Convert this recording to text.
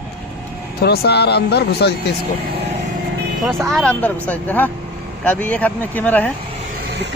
थोड़ा सा और अंदर घुसा देते इसको, थोड़ा सा और अंदर घुसा देते। हाँ, अभी एक हाथ में कैमरा है।